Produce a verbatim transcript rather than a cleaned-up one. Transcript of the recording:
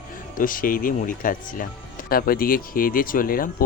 তো সেই দিয়ে মুড়ি খাচ্ছিলাম। তারপর দিকে খেয়ে দিয়ে চলে এলাম।